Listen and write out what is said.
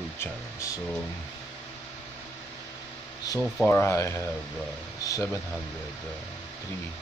Channel. So far I have 703.